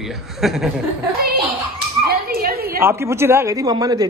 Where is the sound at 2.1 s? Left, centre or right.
Right.